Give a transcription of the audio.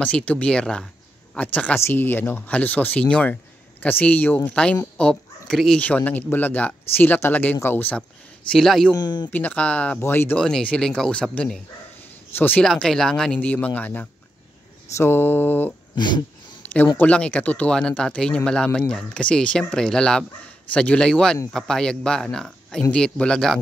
Si Tubiera at saka si Jalosjos Senior. Kasi yung time of creation ng Eat Bulaga, sila talaga yung kausap. Sila yung pinakabuhay doon eh, sila yung kausap doon eh. So sila ang kailangan, hindi yung mga anak. So ewan ko lang, ikatutuwa ng tatay niya malaman yan. Kasi siyempre, sa July 1, papayag ba na hindi Eat Bulaga ang